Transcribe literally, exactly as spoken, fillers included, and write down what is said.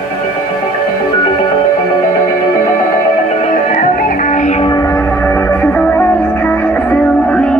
Open eye, feel the waves cut through me.